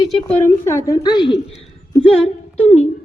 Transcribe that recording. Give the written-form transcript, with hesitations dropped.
परम साधन आहे. जर तुम्ही.